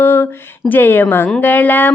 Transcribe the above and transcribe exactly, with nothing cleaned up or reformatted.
Jayamangala.